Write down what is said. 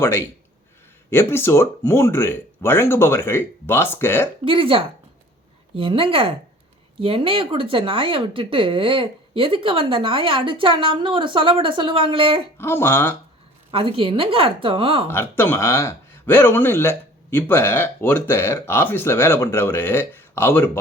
படை எபிசோட் 3. வழங்குபவர்கள் பாஸ்கர், கிரிஜா. என்னங்க, எண்ணெயை குடிச்ச நாயை விட்டுட்டு எதுக்கு வந்த நாயை அடிச்சானாம்னு ஒரு சொலவடை சொல்லுவாங்களே. ஆமா. அதுக்கு என்னங்க அர்த்தம்? அர்த்தமா? வேற ஒன்றும் இல்லை. இப்போ ஒருத்தர் ஆஃபீஸில் வேலை பண்ணுறவர், அவர்.